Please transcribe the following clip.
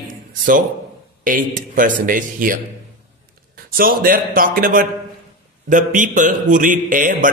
So 8% here. So they are talking about the people who read A but